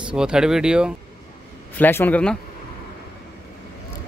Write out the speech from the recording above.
वो third video, flash on करना।